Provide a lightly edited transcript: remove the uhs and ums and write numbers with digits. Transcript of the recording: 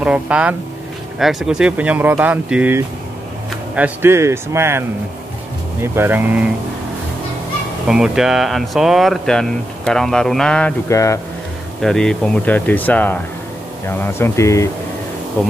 Penyemprotan, eksekusi penyemprotan di SD Semen. Ini bareng pemuda Ansor dan Karang Taruna, juga dari pemuda desa yang langsung di.